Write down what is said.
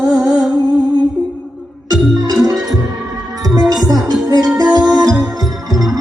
ม เป็นสัตว์เกล็ดด้าน